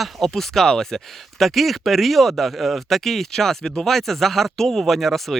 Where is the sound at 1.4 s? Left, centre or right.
Centre.